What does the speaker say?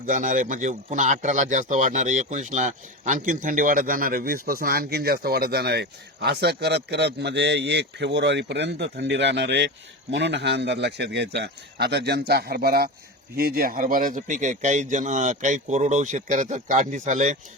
जाणार आहे, म्हणजे पुन्हा 18ला जास्त वाढणार आहे, 19ला आणखीन थंडी वाढत जाणार आहे, 20पासून आणखीन जास्त वाढत जाणार आहे. असं करत करत म्हणजे 1 फेब्रुवारीपर्यंत थंडी राहणार आहे. म्हणून हा अंदाज लक्षात घ्यायचा. आता ज्यांचा हरभरा, हे जे हरभऱ्याचं पीक आहे, काही कोरडवाहू शेतकऱ्याचं काढणीस आलंय.